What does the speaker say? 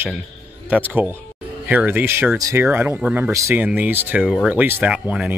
That's cool. Here are these shirts here. I don't remember seeing these two, or at least that one anyway.